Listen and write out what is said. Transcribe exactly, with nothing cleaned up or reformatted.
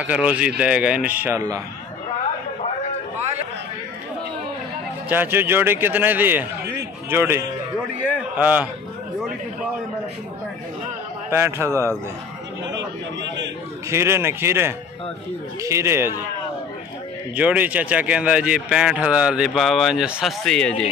रोजी देगा इंशाअल्लाह। चाचू जोड़ी कितने दी है? जोड़ी जोड़ी है? हाँ जोड़ी तो पाओ मेरा पैंठ हजार दे। खीरे ने खीरे? हाँ खीरे खीरे है जी। जोड़ी चाचा कहंदा जी पैंठ हजार दी पावा सस्ती है जी।